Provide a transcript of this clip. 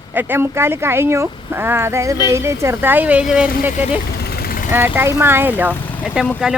8:45 കഴിഞ്ഞു. അതായത് വെയിൽ ചെറുതായി വെയിൽ വരുന്നതൊക്കെ ഒരു ടൈമായല്ലോ. 8:45.